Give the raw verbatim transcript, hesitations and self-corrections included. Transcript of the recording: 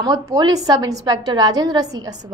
Amod police sub inspector Rajendrasinh Aswal.